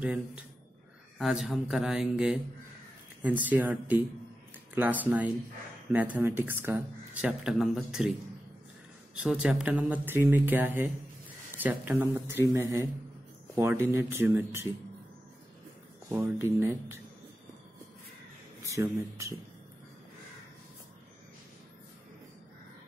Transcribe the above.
Student, आज हम कराएंगे NCERT class 9 mathematics का chapter number 3। So chapter number 3 में क्या है? चैप्टर नंबर 3 में है coordinate geometry. Coordinate geometry.